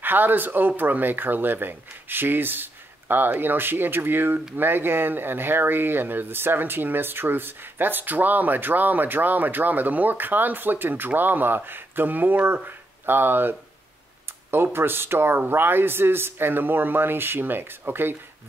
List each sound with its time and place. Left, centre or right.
0.0 s speech: right